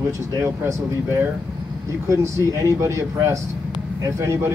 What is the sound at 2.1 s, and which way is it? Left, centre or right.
Speech, right.